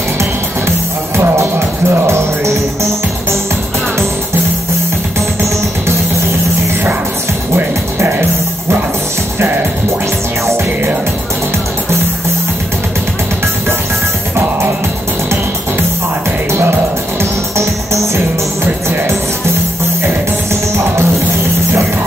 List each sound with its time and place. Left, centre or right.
0.2 s music: right
8.0 s music: right
17.2 s music: right
20.7 s music: right